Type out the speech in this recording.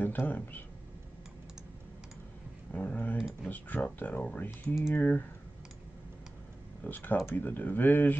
10 times. All right, let's drop that over here. Let's copy the division.